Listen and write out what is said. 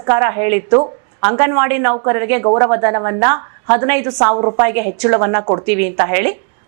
ಸರ್ಕಾರ ಹೇಳಿತ್ತು, ಅಂಗನವಾಡಿ ನೌಕರರಿಗೆ ಗೌರವಧನವನ್ನ 15,000 ರೂಪಾಯಿಗೆ ಹೆಚ್ಚಳವನ್ನ ಕೊಡ್ತೀವಿ ಅಂತ ಹೇಳಿ.